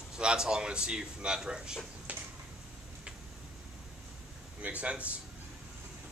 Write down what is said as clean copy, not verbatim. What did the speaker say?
So that's all I'm going to see from that direction. Make sense?